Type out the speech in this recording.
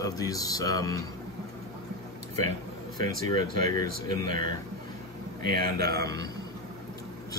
Of these fancy red tigers in there, and just